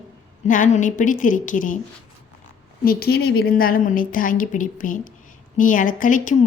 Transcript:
நான் உன்னை பிடித்திருக்கிறேன். நீ கீழே விழுந்தாலும் உன்னை தாங்கி பிடிப்பேன். நீ அலக்களிக்கும்.